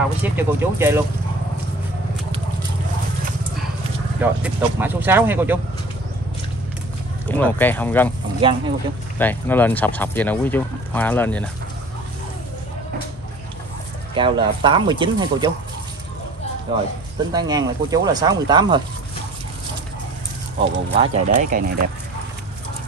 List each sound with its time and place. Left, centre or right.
0.2 s speech: centre
4.2 s speech: centre
7.2 s speech: centre
8.4 s speech: centre
9.2 s speech: centre
14.1 s speech: centre
17.3 s speech: centre
20.9 s speech: centre